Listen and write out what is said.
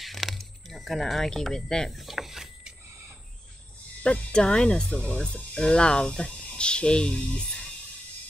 I'm not going to argue with them. But dinosaurs love cheese.